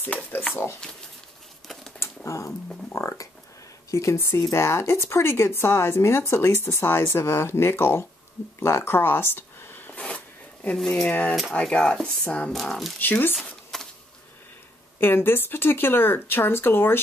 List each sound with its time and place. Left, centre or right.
2.0 s typing: left
2.9 s speech: left
9.9 s zipper: left
10.8 s speech: centre
11.1 s speech: left
11.6 s speech: centre
13.0 s speech: left
13.7 s a sound: centre
15.0 s speech: left